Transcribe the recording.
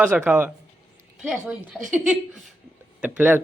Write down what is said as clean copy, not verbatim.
પાછો ખાવા. ફ્લેશ ઓલી થાય. તે ફ્લેશ.